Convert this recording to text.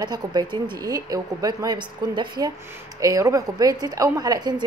كوبايتين دقيق وكوبايه مية بس تكون دافيه، ربع كوباية زيت أو معلقتين زيت.